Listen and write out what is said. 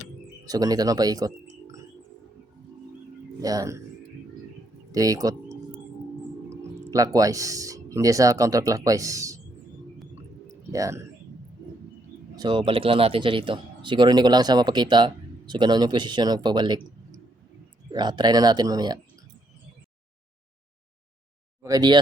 So ganito lang paikot. Yan. Ito yung ikot clockwise, hindi sa counterclockwise. Yan. So balik lang natin siya dito. Siguro hindi ko lang siya mapakita. So ganun yung posisyon ng pagbalik. Try na natin mamaya. Mga idea.